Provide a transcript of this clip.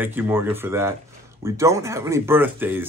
Thank you, Morgan, for that. We don't have any birthdays.